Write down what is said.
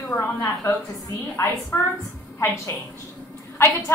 We were on that boat to see icebergs had changed. I could tell.